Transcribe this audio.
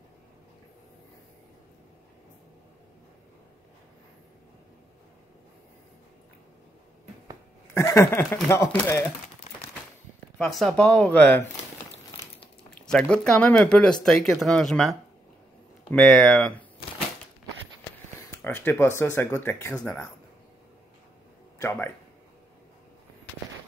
Non, mais par sa part, ça goûte quand même un peu le steak, étrangement. Mais achetez pas ça, ça goûte la crise de merde. Ciao, bye.